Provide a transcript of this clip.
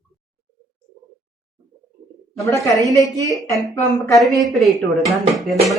നമ്മുടെ കറിയിലേക്ക് അല്പം കറിവേപ്പില ഇട്ട് കൊടുക്കാം. നേരത്തെ നമ്മൾ